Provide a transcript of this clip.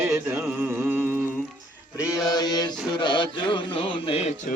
ప్రియ యేసురాజును.